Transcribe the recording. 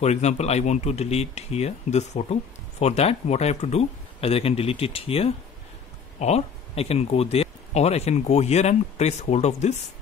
For example, I want to delete here this photo. For that, what I have to do, either I can delete it here, or I can go there, or I can go here and press hold of this.